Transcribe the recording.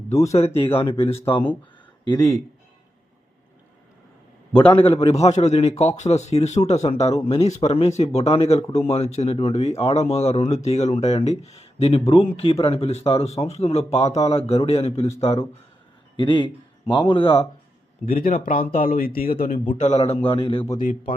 దూసరి తీగ అని పిలుస్తాము. ఇది బొటానికల్ పరిభాషలో దీనిని కాక్సులస్ హిర్సూటస్ అంటారు. మెనీ స్పర్మేసి బొటానికల్ కుటుంబానికి చెందినటువంటివి. ఆడమగ రెండు తీగలు ఉంటాయండి. దీన్ని బ్రూమ్ కీపర్ అని పిలుస్తారు. సంస్కృతంలో పాతాళ గరుడి అని పిలుస్తారు. ఇది మామూలుగా గిరిజన ప్రాంతాల్లో ఈ తీగతోని బుట్టలు అల్లడం కానీ లేకపోతే.